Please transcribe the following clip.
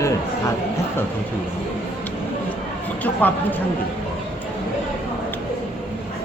다 했어, 정책으로. 수축과 팽창기.